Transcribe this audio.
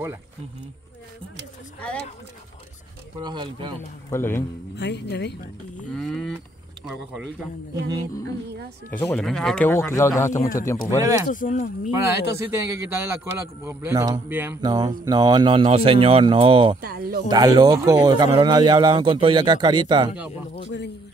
Cola. A ver. Pero se limpiaron. Huele bien. Ay, ya ve. Eso huele bien. Es que vos quizás los dejaste mucho tiempo fuera. Estos son los míos. Para esto sí tienen que quitarle la cola completa. No, bien. No, no, no, no, señor, no. Está loco. Está loco. El camarón nadie hablaban con todo y la cascarita.